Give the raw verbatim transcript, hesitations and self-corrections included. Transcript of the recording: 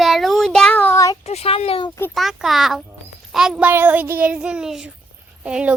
আর ওই দেখো, একটু সামনে মুখে তাকাও একবারে, ওই দিকের জিনিস এলো।